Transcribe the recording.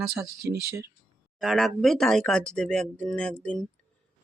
সাজ জিনিসের। যা রাখবে তাই কাজ দেবে একদিন না একদিন।